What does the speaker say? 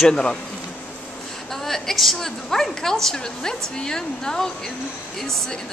General. Actually, the wine culture in Latvia now is in